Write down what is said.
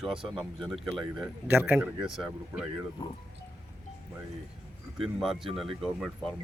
ವಿಶ್ವಾಸ ನಮ್ಮ ಜನಕ್ಕೆಲ್ಲ ಇದೆ. ಜಾರ್ಖಂಡ್. ಖರ್ಗೆ ಸಾಹೇಬರು ಕೂಡ ಹೇಳಿದ್ರು, ಬೈ ವಿತಿನ್ ಮಾರ್ಜಿನಲ್ಲಿ ಗೌರ್ಮೆಂಟ್ ಫಾರ್ಮ್.